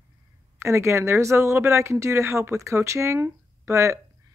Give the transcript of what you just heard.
And again, there's a little bit I can do to help with coaching, but